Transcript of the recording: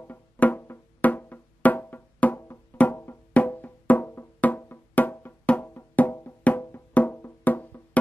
(no speech)